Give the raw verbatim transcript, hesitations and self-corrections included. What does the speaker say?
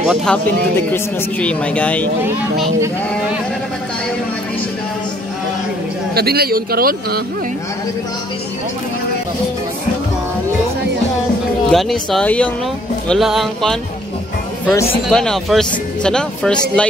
What happened to the Christmas tree, my guy? Kadin na yun karon? Aha. Gani sayang no. Wala ang pan. First pa na, first sana, first light.